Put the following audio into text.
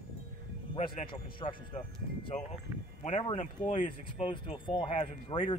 Residential construction stuff. So whenever an employee is exposed to a fall hazard greater